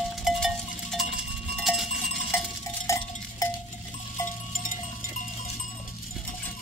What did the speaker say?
(no speech)